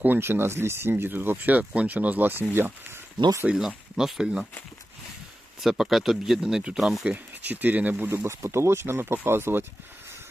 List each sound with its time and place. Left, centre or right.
0.2 s speech: right
3.4 s speech: centre
5.5 s speech: centre
7.0 s speech: right
8.2 s speech: right